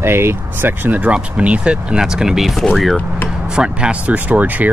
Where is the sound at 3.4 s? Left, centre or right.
Centre.